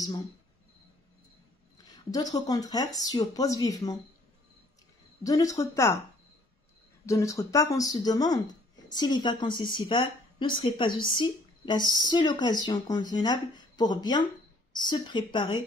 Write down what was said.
D'autres, au contraire, s'y opposent vivement. De notre part, on se demande si les vacances estivales ne seraient pas aussi la seule occasion convenable pour bien se préparer.